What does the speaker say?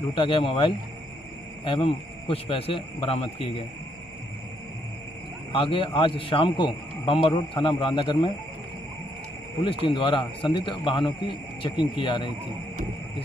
लूटा गया मोबाइल एवं कुछ पैसे बरामद किए गए। आगे आज शाम को बम्बा रोड थाना मुरादनगर में पुलिस टीम द्वारा संदिग्ध वाहनों की चेकिंग की जा रही थी।